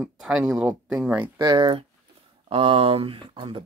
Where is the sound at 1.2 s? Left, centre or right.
Right.